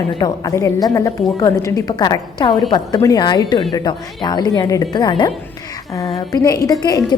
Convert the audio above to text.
കേട്ടോ. അതിലെല്ലാം നല്ല പൂവൊക്കെ വന്നിട്ടുണ്ട്. ഇപ്പോൾ കറക്റ്റ് ആ ഒരു 10 മണി ആയിട്ടുണ്ട് കേട്ടോ. രാവിലെ ഞാൻ എടുത്തതാണ്. പിന്നെ ഇതൊക്കെ എനിക്ക്